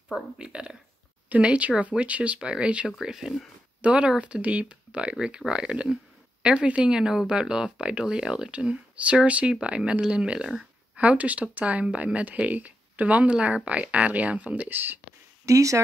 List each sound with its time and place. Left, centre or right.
0.4 s speech: centre
3.0 s speech: centre
3.8 s speech: centre
15.4 s speech: right